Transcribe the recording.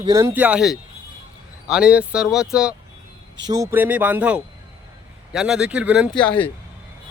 विनंती आहे आणि सर्वच शिवप्रेमी बांधव यांना देखील विनंती आहे.